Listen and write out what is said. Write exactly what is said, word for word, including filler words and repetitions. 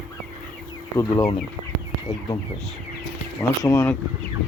একটু ধুলাও নেই, একদম ফ্রেশ। অনেক সময় অনেক।